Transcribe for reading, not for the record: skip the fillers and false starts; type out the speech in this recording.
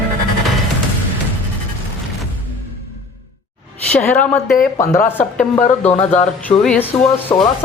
शहरामध्ये 15 सप्टेंबर 2024 व 16.